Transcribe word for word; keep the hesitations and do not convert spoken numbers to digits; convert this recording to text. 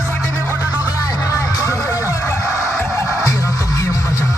साठी मी खोटा ठोकलाय. तेरा तो गेम बचा.